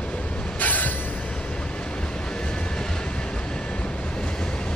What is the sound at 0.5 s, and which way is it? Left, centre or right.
Train, left.